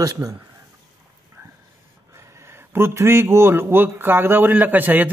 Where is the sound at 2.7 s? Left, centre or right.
Right.